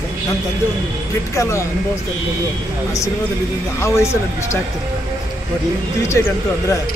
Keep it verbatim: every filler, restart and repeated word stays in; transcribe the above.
ನನ್ನ ತಂದೆ ಒಂದು ಕೆಟ್ಟ ಕಾಲ ಅನುಭವಿಸ್ತಾ ಇರ್ಬೋದು ಆ ಸಿನಿಮಾದಲ್ಲಿ. ಇದರಿಂದ ಆ ವಯಸ್ಸಲ್ಲಿ ನನಗೆ ಇಷ್ಟ ಆಗ್ತಿತ್ತು. ಬಟ್ ಇತ್ತೀಚೆಗಂತೂ ಅಂದರೆ.